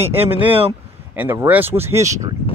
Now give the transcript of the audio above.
Eminem, and the rest was history.